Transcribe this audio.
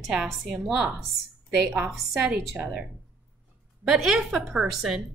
Potassium loss. They offset each other. But if a person